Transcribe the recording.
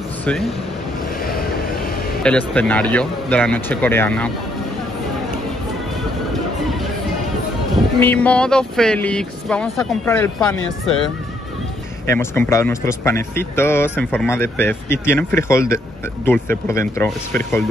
Sí. El escenario de la noche coreana. Ni modo, Félix. Vamos a comprar el pan ese. Hemos comprado nuestros panecitos en forma de pez y tienen frijol dulce por dentro. Es frijol.